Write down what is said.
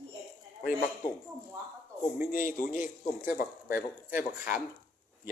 พ่อใหญ่มักต้ม ต้มมีไงตัวใหญ่ ต้มใส่บักใบบัก ใส่บักขาม